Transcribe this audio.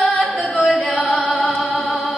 Гулял.